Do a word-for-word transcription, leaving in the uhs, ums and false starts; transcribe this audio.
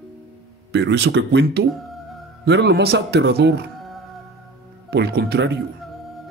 Pero eso que cuento no era lo más aterrador. Por el contrario.